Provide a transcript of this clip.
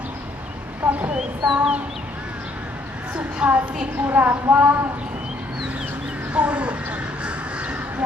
ก็เคยทราบ สุภาษิตโบราณว่า บุรุษ